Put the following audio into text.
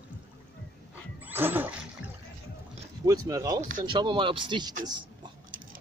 Ich hol's mal raus, dann schauen wir mal, ob's dicht ist.